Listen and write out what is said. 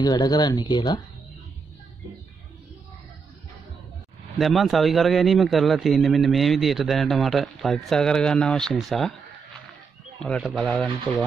වැඩ කරන්නේ කියලා. දැන් මං සවි කර ගැනීම කරලා තියෙන්නේ මෙන්න මේ විදිහට. දැනට මට පරීක්ෂා කරගන්න අවශ්‍ය නිසා ඔයාලට බලා ගන්න පුළුවන්.